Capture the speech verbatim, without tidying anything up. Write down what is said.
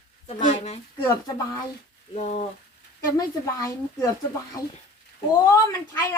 สบายไหม เกือบสบาย รอ แต่ไม่สบายมันเกือบสบาย โอ้มันใช้